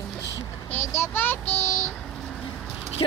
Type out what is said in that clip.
Here's the buggy.